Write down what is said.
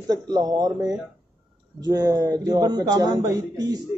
तक लाहौर में जो है जो आपका कामरान भाई 30।